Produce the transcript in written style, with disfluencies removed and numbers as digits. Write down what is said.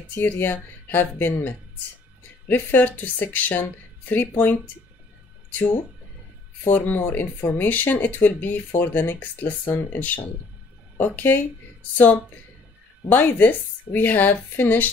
Criteria have been met. Refer to section 3.2 for more information. It will be for the next lesson, إن شاء الله. Okay, so by this we have finished.